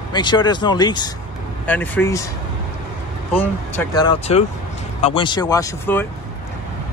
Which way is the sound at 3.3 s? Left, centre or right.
Centre.